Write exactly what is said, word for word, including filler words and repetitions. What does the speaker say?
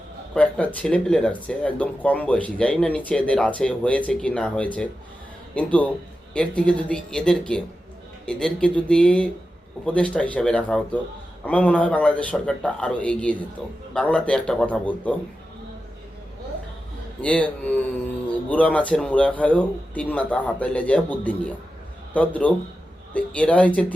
কয়েকটা ছেলে পেলে রাখছে একদম কম বয়সী, জানি না নিচে এদের আছে হয়েছে কি না হয়েছে, কিন্তু এর থেকে যদি এদেরকে এদেরকে যদি উপদেষ্টা হিসাবে রাখা হতো, আমার মনে হয় বাংলাদেশ সরকারটা আরও এগিয়ে যেত। বাংলাতে একটা কথা বলতো যে গুড়া মাছের মুড়া খায়ও তিন মাথা হাতাইলে যায় বুদ্ধি নিও। তদ্রূপ এরা হচ্ছে।